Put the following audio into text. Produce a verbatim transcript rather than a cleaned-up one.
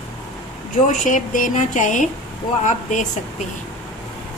जो शेप देना चाहे वो आप दे सकते हैं।